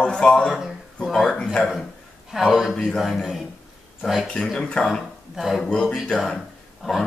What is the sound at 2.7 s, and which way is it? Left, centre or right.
Speech, centre.